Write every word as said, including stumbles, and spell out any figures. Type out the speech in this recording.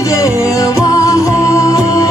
Waho.